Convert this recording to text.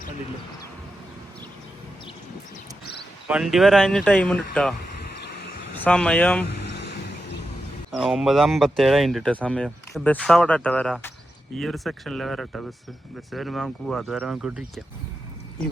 കണ്ടില്ലേ, വണ്ടി വരാൻ ടൈമുണ്ട് കേട്ടോ. സമയം 9:57 ആയിട്ടുണ്ട് കേട്ടോ സമയം. ബസ് അവിടെ കേട്ടോ വരാ, ഈ ഒരു സെക്ഷനിലെ വരട്ടെ ബസ്. ബസ് വരുമ്പോൾ നമുക്ക് പോവാം, അതുവരെ നമുക്ക് ഇവിടെ ഇരിക്കാം. ഈ